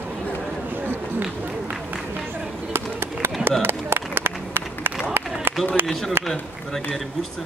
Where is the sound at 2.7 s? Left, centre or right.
Right.